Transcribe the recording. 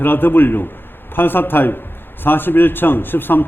테라W 84 타입 41층 13.